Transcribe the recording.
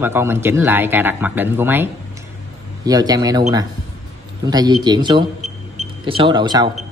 Bà con mình chỉnh lại cài đặt mặc định của máy. Vô trang menu nè, chúng ta di chuyển xuống cái số độ sâu.